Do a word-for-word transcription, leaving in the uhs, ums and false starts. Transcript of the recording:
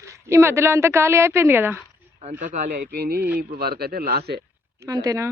ఈ మధ్యలో అంతా ఖాళీ అయిపోయింది కదా. అంతా ఖాళీ అయిపోయింది. ఇప్పుడు వరకు అయితే లాసే. అంతేనా?